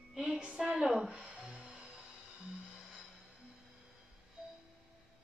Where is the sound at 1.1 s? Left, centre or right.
Right.